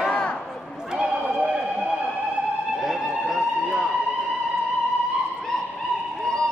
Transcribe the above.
Democracia.